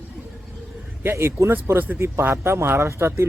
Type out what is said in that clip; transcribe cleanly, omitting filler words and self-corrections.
या एकूणच परिस्थिती पाहता महाराष्ट्रातील.